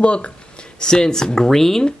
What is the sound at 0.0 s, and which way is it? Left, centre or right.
Speech, left.